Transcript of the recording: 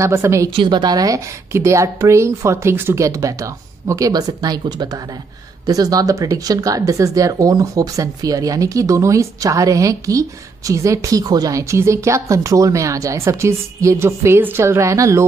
बस हमें एक चीज बता रहा है कि they are praying for things to get better. Okay, बस इतना ही कुछ बता रहा है। This is not the prediction card, this is their own hopes and fear. यानी कि दोनों ही चाह रहे हैं कि चीजें ठीक हो जाएं, चीजें क्या कंट्रोल में आ जाएं, सब चीज। ये जो फेज चल रहा है ना, लो।